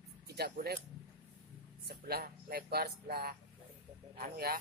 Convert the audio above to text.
Tidak boleh sebelah lebar sebelah anu ya.